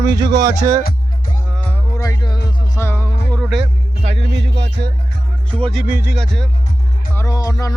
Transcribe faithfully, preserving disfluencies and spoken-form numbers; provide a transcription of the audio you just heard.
মিউজিকও আছে, ও রাইট ও রোডে টাইটেল মিউজিকও আছে, শুভজিৎ মিউজিক আছে, আরও অন্যান্য।